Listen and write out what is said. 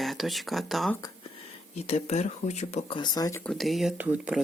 Точка, так. І тепер хочу показати, куди я тут.